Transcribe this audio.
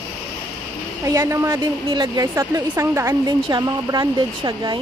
Ayan ang mga nila guys. Tatlo 100 din siya. Mga branded siya guys.